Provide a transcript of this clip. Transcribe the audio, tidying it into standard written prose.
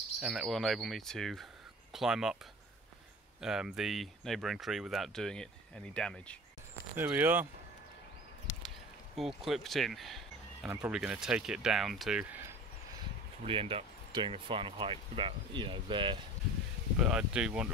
And that will enable me to climb up the neighbouring tree without doing it any damage. There we are, all clipped in. And I'm probably going to take it down to probably end up doing the final height about, you know, there. But I do want to